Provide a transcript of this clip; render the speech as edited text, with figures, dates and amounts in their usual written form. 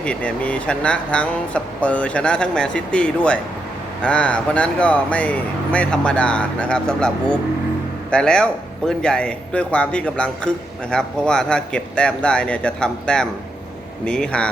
ผิดเนี่ยมีชนะทั้งสเปอร์ชนะทั้งแมนซิตี้ด้วย เพราะนั้นก็ไม่ธรรมดานะครับสำหรับวูฟ แต่แล้วปืนใหญ่ด้วยความที่กำลังคึกนะครับ เพราะว่าถ้าเก็บแต้มได้เนี่ยจะทำแต้ม หนีห่าง